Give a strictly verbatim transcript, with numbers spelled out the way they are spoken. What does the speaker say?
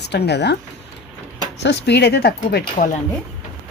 కష్టం కదా. So speed అయితే తక్కువ పెట్టుకోవాలండి.